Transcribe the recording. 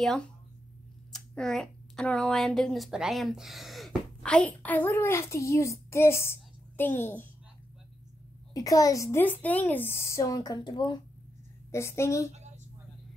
Alright, I don't know why I'm doing this, but I am. I literally have to use this thingy because this thing is so uncomfortable. This thingy.